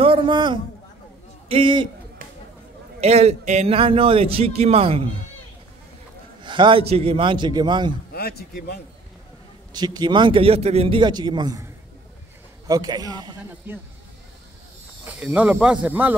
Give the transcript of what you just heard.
Norma y el enano de Chiquimán. Ay, Chiquimán, Chiquimán. Ay, Chiquimán. Chiquimán, que Dios te bendiga, Chiquimán. Ok. Que no lo pases malo.